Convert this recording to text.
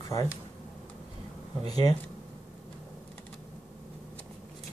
Drive over here.